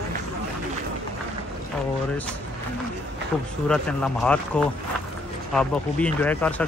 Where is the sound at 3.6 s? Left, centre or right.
Centre.